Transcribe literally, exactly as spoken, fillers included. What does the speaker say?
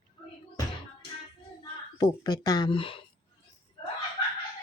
ปลูกไปตาม